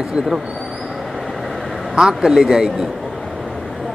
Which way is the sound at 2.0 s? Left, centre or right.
Centre.